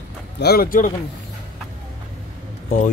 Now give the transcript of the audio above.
Clutch കിടക്കുന്നു.